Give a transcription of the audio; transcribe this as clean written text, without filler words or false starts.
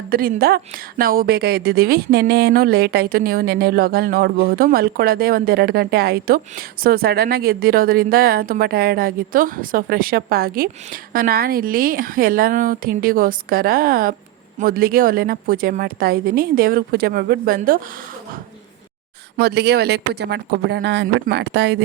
ಅದರಿಂದ ನಾವು ಬೇಗ ಎದ್ದಿದ್ದೀವಿ. ನಿನ್ನೆ ಏನು ಲೇಟ್ ಆಯಿತು, ನೀವು ನಿನ್ನೆ ವ್ಲಾಗಲ್ಲಿ ನೋಡಬಹುದು. ಮಲ್ಕೊಳ್ಳೋದೇ 1-2 ಗಂಟೆ ಆಯಿತು. ಸೊ ಸಡನ್ನಾಗಿ ಎದ್ದಿರೋದ್ರಿಂದ ತುಂಬ ಟಯರ್ಡ್ ಆಗಿತ್ತು. So fresh up ಆಗಿ ನಾನಿಲ್ಲಿ ಎಲ್ಲನೂ ತಿಂಡಿಗೋಸ್ಕರ ಮೊದಲಿಗೆ ಒಲೆನ ಪೂಜೆ ಮಾಡ್ತಾಯಿದ್ದೀನಿ. ದೇವ್ರಿಗೆ ಪೂಜೆ ಮಾಡಿಬಿಟ್ಟು ಬಂದು ಮೊದಲಿಗೆ ಒಲೆಗೆ ಪೂಜೆ ಮಾಡ್ಕೊಬಿಡೋಣ ಅಂದ್ಬಿಟ್ಟು ಮಾಡ್ತಾಯಿದ್ದೀನಿ.